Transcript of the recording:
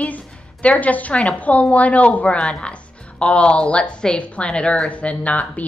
They're just trying to pull one over on us. Oh, let's save planet Earth and not be